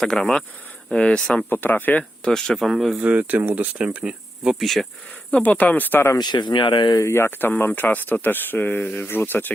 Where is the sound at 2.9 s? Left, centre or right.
Right.